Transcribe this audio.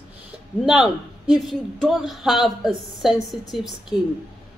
Now, if you don't have a sensitive skin,